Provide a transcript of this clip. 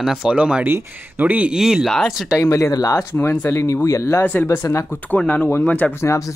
Follow ಮಾಡಿ ನೋಡಿ. ಈ ಲಾಸ್ಟ್ ಟೈಮಲ್ಲಿ, ಅಂದರೆ ಲಾಸ್ಟ್ ಮೂಮೆಂಟ್ಸಲ್ಲಿ ನೀವು ಎಲ್ಲ ಸಿಲೆಬಸ್ಸನ್ನು ಕುತ್ಕೊಂಡು ನಾನು ಒಂದೊಂದು ಚಾಪ್ಟರ್ ಸಿನಾಪ್ಸಿಸ್.